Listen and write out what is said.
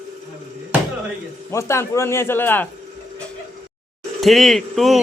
মোস্তান পুরো নিয়ে চলে যা। 3 2।